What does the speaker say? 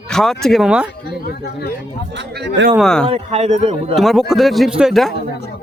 খাওয়াচ্ছে কে মামা? এ মামা, তোমার পক্ষ থেকে চিপস তো এটা?